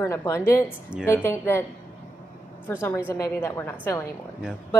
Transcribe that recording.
In abundance, they think that for some reason maybe that we're not selling anymore. Yeah.